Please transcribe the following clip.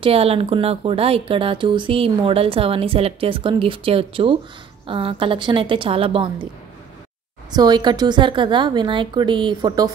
చేయాలనుకున్నా కూడా ఇక్కడ చూసి మోడల్స్ అవన్నీ సెలెక్ట్ చేసుకొని గిఫ్ట్ చేయొచ్చు. కలెక్షన్ అయితే చాలా బాగుంది. సో ఇక్కడ చూసారు కదా వినాయకుడి ఫోటో.